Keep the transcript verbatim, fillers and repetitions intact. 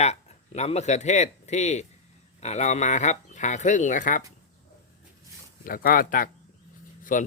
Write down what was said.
นำมะเขือเทศที่ เรามาครับผ่าครึ่งนะครับ แล้วก็ตัก ส่วน